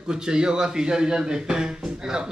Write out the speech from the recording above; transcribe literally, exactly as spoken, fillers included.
कुछ चाहिए होगा, सीजर वीजर देखते हैं।